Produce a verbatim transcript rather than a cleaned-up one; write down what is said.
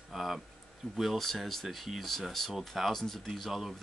Uh, Will says that he's uh, sold thousands of these all over.